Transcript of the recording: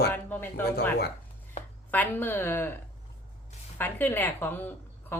อนบ่แม่นต่องวด ฝันมื้อฝันคืนแรกของ